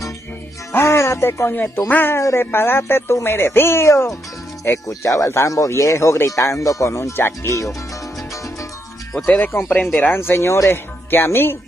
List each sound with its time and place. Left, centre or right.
0.7 s speech: left
1.9 s speech: left
2.1 s speech: left
4.7 s speech: left
5.0 s speech: left
9.5 s speech: left
11.1 s speech: left